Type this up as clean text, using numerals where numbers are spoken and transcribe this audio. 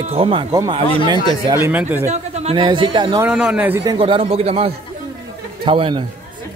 Coma, coma, aliméntese, aliméntese. Necesita, no, no, no, necesita engordar un poquito más. Está buena.